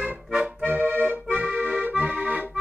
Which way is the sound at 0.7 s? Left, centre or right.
Right.